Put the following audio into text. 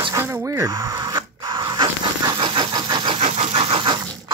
It's kind of weird.